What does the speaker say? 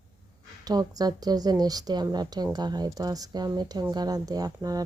টক জাতীয় জিনিস দিয়ে আমরা টেঙ্গা খাই। তো আজকে আমি টেঙ্গা রাঁধি, আপনারা।